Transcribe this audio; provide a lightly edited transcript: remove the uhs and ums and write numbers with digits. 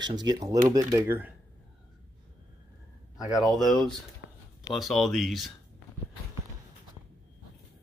Getting a little bit bigger. I got all those plus all these.